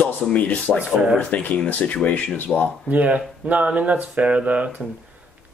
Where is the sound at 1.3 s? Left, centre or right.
Left.